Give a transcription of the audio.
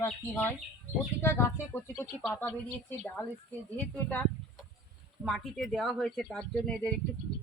কি হয়, প্রতিটা গাছে কচি কচি পাতা বেরিয়েছে, ডাল এসছে। যেহেতু এটা মাটিতে দেওয়া হয়েছে তার জন্য এদের একটু।